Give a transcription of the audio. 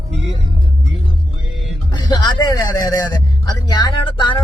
അതെ അതെ അതെ അതെ അതെ, അത് ഞാനാണ് താനാണോ.